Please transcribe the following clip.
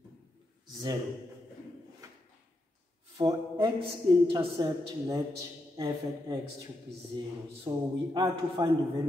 0. For x-intercept, let f at x to be 0. So we are to find the value.